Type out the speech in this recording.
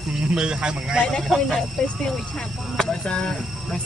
មើលហើយមួយថ្ងៃ បែរតែឃើញនៅពេលស្ទៀងវិឆាបង ដោយសារ។